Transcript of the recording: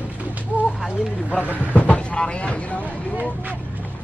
Anjing di berat balik sararea gitu.